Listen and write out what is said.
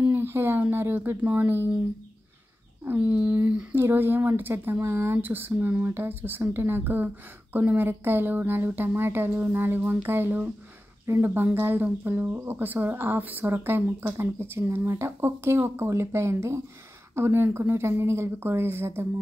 ఎలా ఉన్నారు? Good morning. ఈరోజు ఏం వంట చేద్దామా అని చూస్తున్నాను అనమాట. చూస్తుంటే నాకు కొన్ని మిరపకాయలు, 4 టమాటాలు, 4 వంకాయలు, 2 బంగాళదుంపలు, ఒక హాఫ్ సొరకాయ ముక్క కనిపించింది అనమాట. ఒకే ఒక్క ఉల్లిపాయ ఉంది. అప్పుడు నేను అనుకున్న వీటన్నిటిని కలిపి కూర చేసేద్దాము.